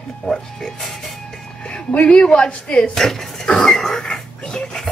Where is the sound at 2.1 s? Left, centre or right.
Left.